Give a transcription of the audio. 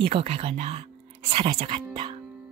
익어가거나 사라져갔다.